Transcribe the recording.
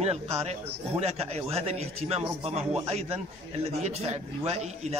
القارئ، وهذا الاهتمام ربما هو أيضا الذي يدفع الروائي إلى.